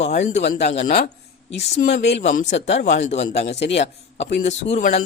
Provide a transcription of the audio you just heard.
வாழ்ந்து வந்தாங்கன்னா இஸ்மவேல் வம்சத்தார் வாழ்ந்து வந்தாங்க. சரியா? அப்போ இந்த சூர்வனம்.